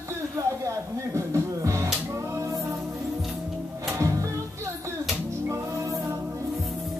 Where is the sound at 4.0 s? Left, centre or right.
Right.